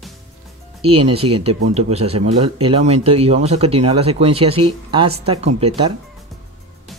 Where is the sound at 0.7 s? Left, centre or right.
Centre.